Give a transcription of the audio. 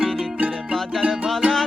পীড়িতের বাজার ভালা।